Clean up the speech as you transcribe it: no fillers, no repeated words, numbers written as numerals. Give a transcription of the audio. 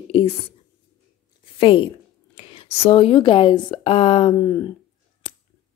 Is fair. So you guys,